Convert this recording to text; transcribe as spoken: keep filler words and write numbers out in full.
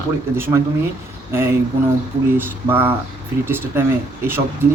যে সময় তুমি এই কোনো পুলিশ বা ফ্রি টেস্টের টাইমে এইসব জিনিস।